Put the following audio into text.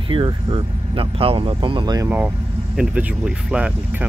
Here, or not pile them up, I'm gonna lay them all individually flat and kind